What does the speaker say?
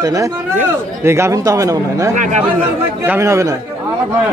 তাই না? এই গাভিন তো হবে না মনে হয়, না? গাভিন হবে না।